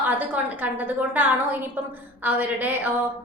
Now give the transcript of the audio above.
അത് കണ്ടത് കൊണ്ടാണോ ഇനിയിപ്പം അവരുടെ